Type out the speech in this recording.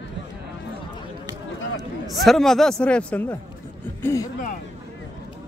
Sirmada siryapsan-da.